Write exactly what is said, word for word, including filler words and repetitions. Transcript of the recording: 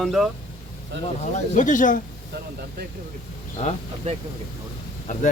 ಒಂದು ಲೋಕೇಶ. ಹಾಂ, ಅರ್ಧ.